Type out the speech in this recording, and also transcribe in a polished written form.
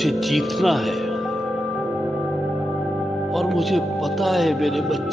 जीतना है और मुझे पता है मेरे बच्चे।